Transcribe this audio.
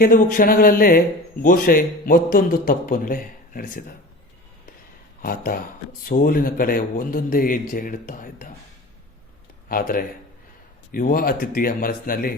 ಕೆಲವು ಕ್ಷಣಗಳಲ್ಲೇ ಗೋಶೈ ಮತ್ತೊಂದು ತಪ್ಪು ನಡೆ ನಡೆಸಿದ. ಆತ ಸೋಲಿನ ಕಡೆ ಒಂದೊಂದೇ ಹೆಜ್ಜೆ ಇಡುತ್ತಾ ಇದ್ದ. ಆದರೆ ಯುವ ಅತಿಥಿಯ ಮನಸ್ಸಿನಲ್ಲಿ.